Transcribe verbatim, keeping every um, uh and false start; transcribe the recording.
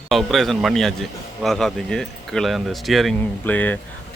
Operation பண்ணியாச்சு ராசாத்திக்கு. கீழே அந்த ஸ்டியரிங் ப்ளே.